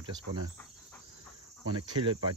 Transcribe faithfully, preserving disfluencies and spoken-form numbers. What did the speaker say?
Just wanna wanna kill it by.